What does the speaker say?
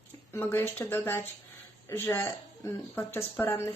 Mogę jeszcze dodać, że podczas porannych